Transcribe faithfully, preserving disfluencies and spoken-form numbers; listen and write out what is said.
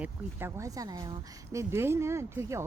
맺고 있다고 하잖아요. 근데 뇌는 되게.